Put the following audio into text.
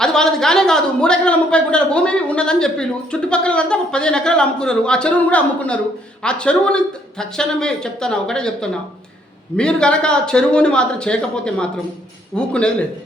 అది వాళ్ళది కానే కాదు. 3 ఎకరాల 30 గుంటల భూమి ఉన్నదని చెప్పిళ్ళు. చుట్టుపక్కలంతా 15 ఎకరాలు అమ్ముకున్నారు. ఆ చెరువును కూడా అమ్ముకున్నారు. ఆ చెరువుని తక్షణమే చెప్తాను, ఒకటే చెప్తున్నా, మీరు కనుక చెరువుని మాత్రం చేయకపోతే మాత్రం ఊకునేది లేదు.